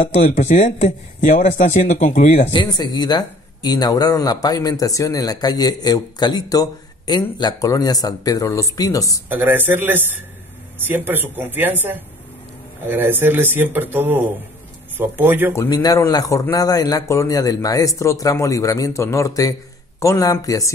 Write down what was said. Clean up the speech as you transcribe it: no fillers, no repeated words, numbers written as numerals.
Del presidente y ahora están siendo concluidas. Enseguida inauguraron la pavimentación en la calle Eucalito en la colonia San Pedro Los Pinos. Agradecerles siempre su confianza, agradecerles siempre todo su apoyo. Culminaron la jornada en la colonia del Maestro, tramo Libramiento Norte, con la ampliación.